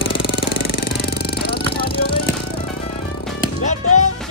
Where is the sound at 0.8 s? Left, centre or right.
Left.